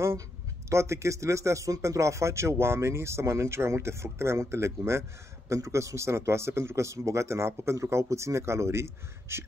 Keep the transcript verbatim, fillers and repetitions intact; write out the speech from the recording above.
Toate chestiile astea sunt pentru a face oamenii să mănânce mai multe fructe, mai multe legume, pentru că sunt sănătoase, pentru că sunt bogate în apă, pentru că au puține calorii și